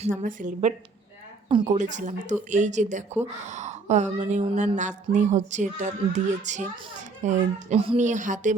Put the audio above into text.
আমরা সেলিব্রেট করেছিলাম। তো এই যে দেখো, মানে ওনার নাতনি হচ্ছে এটা দিয়েছে, উনি হাতে।